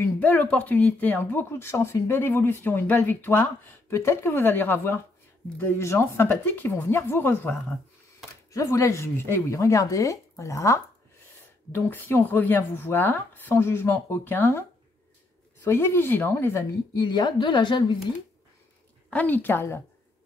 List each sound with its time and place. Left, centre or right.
0.0 s speech: left
8.5 s speech: left
11.7 s speech: left
17.0 s a woman's voice: left
19.0 s speech: centre